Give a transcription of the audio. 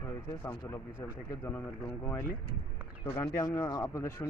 হয়েছে শামসুল অফিসিয়াল থেকে জনমের ঘুম ঘুমাইলি। তো গানটি আমি আপনাদের শুনিয়ে।